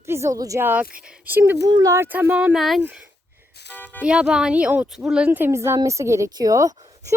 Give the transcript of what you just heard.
Sürpriz olacak. Şimdi buralar tamamen yabani ot. Buraların temizlenmesi gerekiyor. Şu